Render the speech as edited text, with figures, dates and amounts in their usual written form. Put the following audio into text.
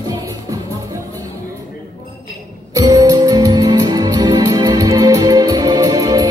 (no speech)